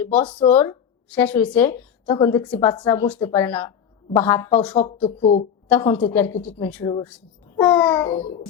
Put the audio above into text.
বছর শেষ হয়েছে তখন দেখছি বাচ্চা বসতে পারে না বা হাত পাও শক্ত খুব, তখন থেকে আর কি ট্রিটমেন্ট শুরু করছি।